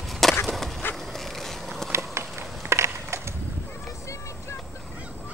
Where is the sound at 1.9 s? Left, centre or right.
Right.